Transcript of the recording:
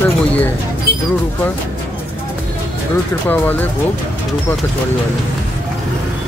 वो ये है गुरु कृपा वाले भोग रूपा कचौड़ी वाले।